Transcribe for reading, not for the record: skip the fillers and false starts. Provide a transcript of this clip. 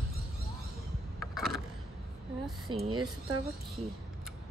É assim, esse tava aqui.